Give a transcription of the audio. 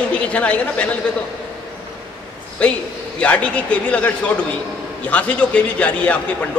Indication आएगा ना panel पे। तो भाई पीआरडी की केबल अगर शॉर्ट हुई, यहाँ से जो केबल जा रही है आपके पंडोल।